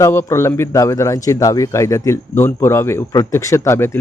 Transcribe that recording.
व प्रलंबित दावेदारांचे दावे कायद्यातील दोन पुरावे व प्रत्यक्ष ताब्यातील.